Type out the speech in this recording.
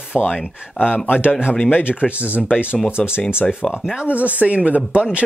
Fine. I don't have any major criticism based on what I've seen so far. Now there's a scene with a bunch